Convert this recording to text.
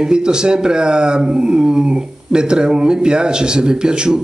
Invito sempre a mettere un mi piace se vi è piaciuto.